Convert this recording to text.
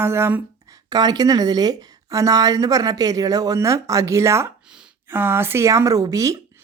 കാണിക്കുന്നുണ്ട് ഇതിൽ നാലെന്ന് പറഞ്ഞ പേരുകൾ. ഒന്ന് അഖില, സിയാം റൂബി,